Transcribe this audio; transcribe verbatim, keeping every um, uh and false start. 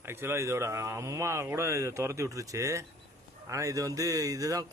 ஆக்சுவலாக இதோட அம்மா கூட இதை துரத்தி விட்டுருச்சு. ஆனால் இது வந்து இதுதான்.